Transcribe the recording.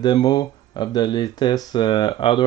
Demo of the latest hardware.